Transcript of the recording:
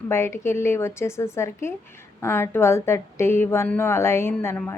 బయటికి వెళ్ళి వచ్చేసేసరికి 12:30, 1 అలా అయిందనమాట.